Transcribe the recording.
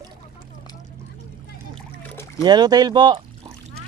Yellowtail po.